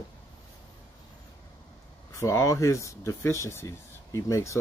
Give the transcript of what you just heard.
For all his deficiencies, he makes